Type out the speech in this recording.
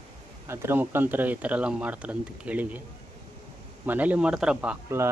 ಅದರ ಮುಖಾಂತರ ಈ ಥರ ಎಲ್ಲ ಮಾಡ್ತಾರೆ ಅಂತ ಕೇಳೀವಿ. ಮನೇಲಿ ಮಾಡ್ತಾರೆ ಬಾಕ್ಲ.